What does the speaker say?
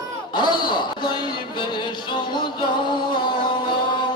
আল্লাহ। হইবে সুযোগ।